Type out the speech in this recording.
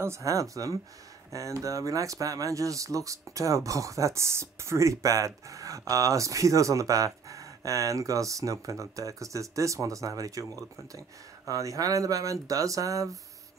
Does have them. And Relaxed Batman just looks terrible. That's pretty bad. Speedo's on the back, and got no print on there because this one doesn't have any dual motor printing. The Highlander Batman does have.